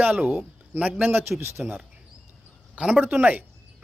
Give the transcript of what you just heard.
నగ్నంగా చూపిస్తున్నారు, కనబడుతున్నాయి.